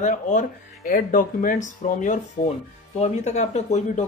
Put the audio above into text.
है और add documents from your phone. तो अभी तक आपने कोई भी